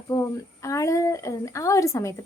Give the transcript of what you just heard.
അപ്പോൾ ആൾ ആ ഒരു സമയത്ത്.